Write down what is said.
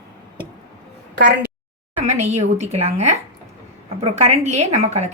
கரண்டி நம்ம நெய்யை ஊற்றிக்கலாங்க. அப்புறம் கரண்ட்லேயே நம்ம கலக்கி.